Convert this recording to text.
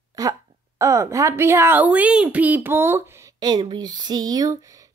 Happy Halloween, people, and we see you.